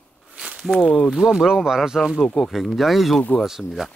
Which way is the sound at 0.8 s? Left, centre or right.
Centre.